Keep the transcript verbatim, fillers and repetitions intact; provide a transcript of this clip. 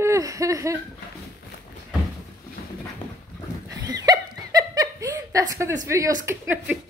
That's what this video's gonna be.